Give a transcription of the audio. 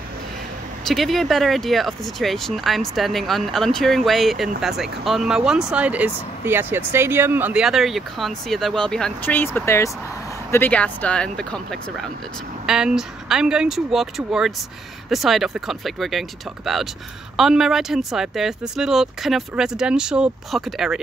To give you a better idea of the situation, I'm standing on Alan Turing Way in Beswick. On my one side is the Etihad Stadium, on the other you can't see it that well behind the trees, but there's the big Asda and the complex around it. And I'm going to walk towards the side of the conflict we're going to talk about. On my right hand side there's this little kind of residential pocket area.